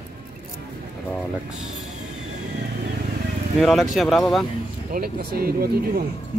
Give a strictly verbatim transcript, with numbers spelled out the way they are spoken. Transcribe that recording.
Rolex. Ini Rolexnya berapa, Bang? Rolex kasih dua puluh tujuh, Bang.